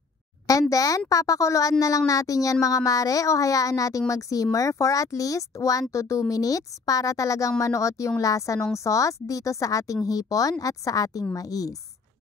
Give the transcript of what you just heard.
And then, papakuluan na lang natin yan mga mare o hayaan nating mag-simmer for at least 1 to 2 minutes para talagang manuot yung lasa ng sauce dito sa ating hipon at sa ating mais.